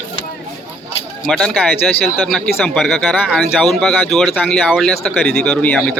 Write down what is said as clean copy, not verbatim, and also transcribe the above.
मटण खायचे असेल तर नक्की संपर्क करा आणि जाऊन बघा. जोड चांगली आवडल्यास तर खरेदी करून या मित्र.